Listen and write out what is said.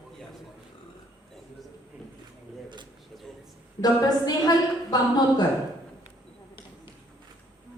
Doctor Snehal Bamnodkar.